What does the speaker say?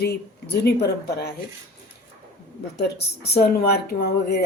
जुनी परंपरा आहे. तर सणवार किंवा वगैरे.